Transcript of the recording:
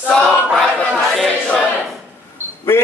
Stop privatization. We